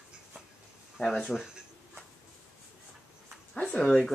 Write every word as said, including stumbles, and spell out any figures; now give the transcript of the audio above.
That was that's a really good.